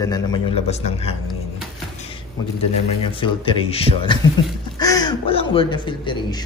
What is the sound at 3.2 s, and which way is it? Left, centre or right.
A man's voice, centre.